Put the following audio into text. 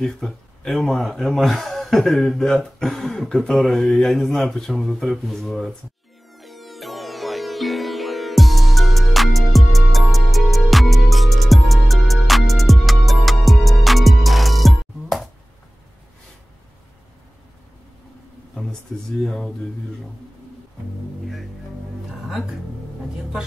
Каких-то эмо ребят, которые, я не знаю, почему этот рэп называется. Анестезия аудиовизуал. Так, один пошел.